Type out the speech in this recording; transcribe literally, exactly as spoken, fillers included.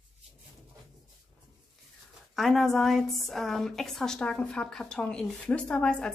Einerseits ähm, extra starken Farbkarton in Flüsterweiß als